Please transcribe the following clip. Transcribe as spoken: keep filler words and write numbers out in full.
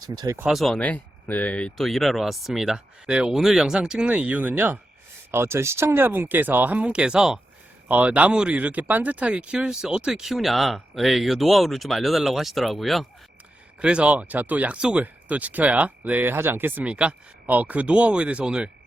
지금 저희 과수원에 네, 또 일하러 왔습니다. 네, 오늘 영상 찍는 이유는요. 어, 저희 시청자분께서 한 분께서 어, 나무를 이렇게 반듯하게 키울 수 어떻게 키우냐, 네, 이거 노하우를 좀 알려달라고 하시더라고요. 그래서 제가 또 약속을 또 지켜야 네, 하지 않겠습니까? 어, 그 노하우에 대해서 오늘